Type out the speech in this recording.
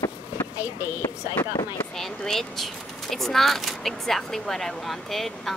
Hi babe, so I got my sandwich. It's not exactly what I wanted.